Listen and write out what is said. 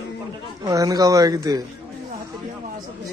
इनका भाई दे।